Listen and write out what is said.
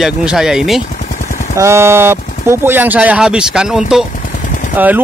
Jagung saya ini, pupuk yang saya habiskan untuk